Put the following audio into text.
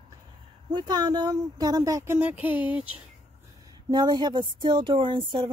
We found them, got them back in their cage. Now they have a steel door instead of